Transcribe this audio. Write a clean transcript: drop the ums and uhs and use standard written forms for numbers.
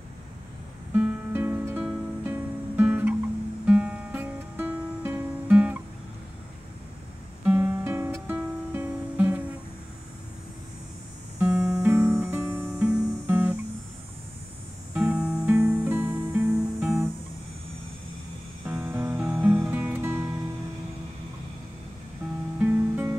(no speech)